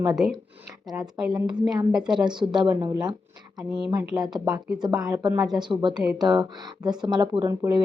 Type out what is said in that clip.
मध्ये. तर आज पहिल्यांदाच मी आंब्याचा रससुद्धा बनवला आणि म्हटलं आता बाकीचं बाळ पण माझ्यासोबत आहे, तर जसं मला पुरणपोळी.